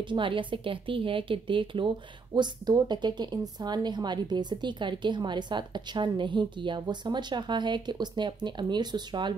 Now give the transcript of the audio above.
मारिया से कहती है कि देख लो, उस 2 टके के इंसान ने हमारी बेइज्जती करके हमारे साथ अच्छा नहीं किया। वो समझ रहा है कि उसने अपने अमीर ससुराल।